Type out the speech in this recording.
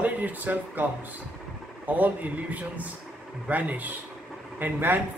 Knowledge itself comes, all illusions vanish, and man